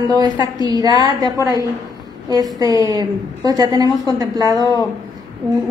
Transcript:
Esta actividad, ya por ahí, pues ya tenemos contemplado un